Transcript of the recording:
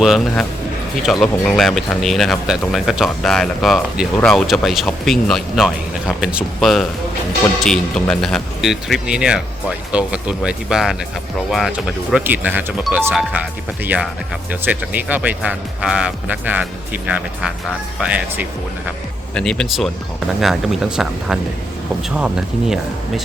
เวิร์กนะครับที่จอดรถของโรงแรมไปทางนี้นะครับ แต่ตรงนั้นก็จอดได้แล้วก็เดี๋ยวเราจะไปช้อปปิ้งหน่อยๆนะครับ เป็นซูเปอร์ของคนจีนตรงนั้นนะฮะคือทริปนี้เนี่ยปล่อยโตการ์ตูนไว้ที่บ้านนะครับ เพราะว่าจะมาดูธุรกิจนะฮะจะมาเปิดสาขาที่พัทยานะครับ เดี๋ยวเสร็จจากนี้ก็ไปทานพาพนักงานทีมงานไปทานร้านปลาแอร์ซีฟู้ดนะครับ อันนี้เป็นส่วนของพนักงานก็มีตั้ง 3 ท่านเลย ผมชอบนะที่เนี่ยไม่